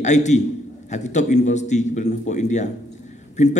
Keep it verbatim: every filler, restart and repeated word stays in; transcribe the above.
I T ha ki top university ki po India. Pin.